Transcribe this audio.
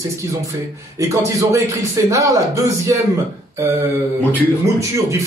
C'est ce qu'ils ont fait. Et quand ils ont réécrit le scénar, la deuxième mouture du